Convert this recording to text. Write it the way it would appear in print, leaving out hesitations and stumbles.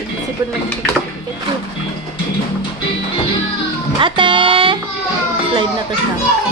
Sipon lang si Pikachu. Ate! Slide na to siya.